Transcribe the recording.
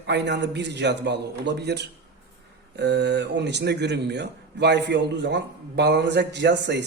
Aynı anda bir cihaz bağlı olabilir. Onun için de görünmüyor. Wi-Fi olduğu zaman bağlanacak cihaz sayısı.